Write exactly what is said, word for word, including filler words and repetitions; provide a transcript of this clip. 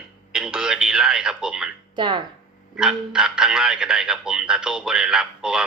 เป็นเบอร์ดีไลน์ครับผมมัน จ้า ทักทักทางไลน์ก็ได้ครับผม ถ้าโทรบ่ได้รับเพราะว่า